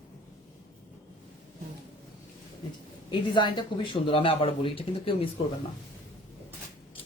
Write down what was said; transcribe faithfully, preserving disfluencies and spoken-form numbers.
এই ডিজাইনটা খুবই সুন্দর, আমি আবারও বলি, এটা কিন্তু কেউ মিস করবেন না।